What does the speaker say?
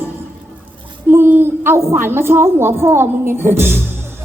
มึงเอาขวานมาช้อหัวพ่อมึงเนี่ย